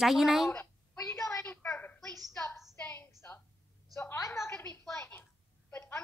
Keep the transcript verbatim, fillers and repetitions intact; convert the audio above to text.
That your name? Before you go any further, please stop saying stuff. So I'm not gonna be playing, but I'm.